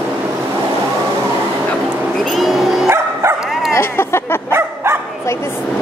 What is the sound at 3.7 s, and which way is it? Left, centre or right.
Speech, left.